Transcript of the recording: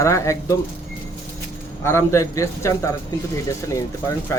একদম আরামদায়ক ড্রেস চান তারা কিন্তু এই ড্রেসটা নিয়ে নিতে পারেন।